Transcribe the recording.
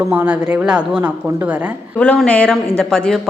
கூடுமான விரைவில் அதுவும் நான் கொண்டு வரேன். இவ்வளவு நேரம் இந்த பதிவு.